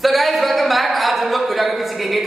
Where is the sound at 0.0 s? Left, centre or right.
Centre.